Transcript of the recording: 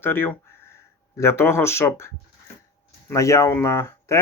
Для того, щоб наявна